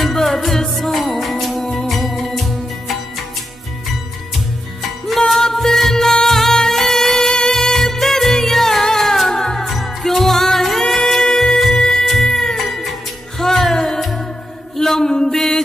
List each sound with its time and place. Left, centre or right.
0.0 s music: centre
5.3 s music: centre
9.7 s music: centre